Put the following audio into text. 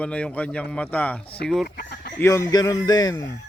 Na yung kanyang mata. Siguro, yun, ganun din.